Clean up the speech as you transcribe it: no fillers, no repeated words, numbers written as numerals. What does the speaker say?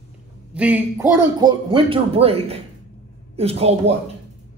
The quote-unquote winter break is called what?